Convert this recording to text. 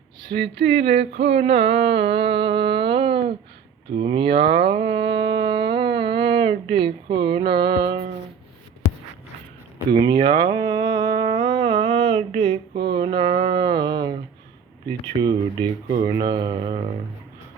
স্মৃতি রেখো না, তুমি আর ডেকো না, তুমি আর ডেকো না, পিছু ডেকো না।